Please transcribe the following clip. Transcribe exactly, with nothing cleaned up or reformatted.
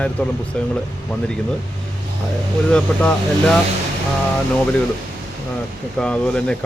ആയിരത്തോളം പുസ്തകങ്ങൾ വന്നിരിക്കുന്നത്. ഒരുവിധപ്പെട്ട എല്ലാ നോവലുകളും അതുപോലെ തന്നെ.